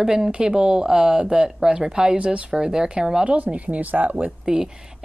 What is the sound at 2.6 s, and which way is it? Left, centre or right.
Speech, right.